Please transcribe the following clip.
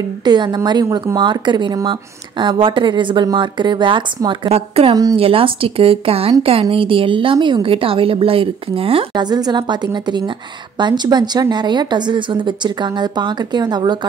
Red அந்த மாதிரி உங்களுக்கு மார்க்கர் வேணுமா, water erasable marker, wax marker, buckram, elastic, can இது எல்லாமே இவங்ககிட்ட அவைலபிளாக இருக்குங்க. டசில்ஸ் எல்லாம் பார்த்தீங்கன்னா தெரியுங்க, பஞ்ச் பஞ்சாக நிறைய டசில்ஸ் வந்து வச்சுருக்காங்க. அது பார்க்கறக்கே வந்து அவ்வளோ.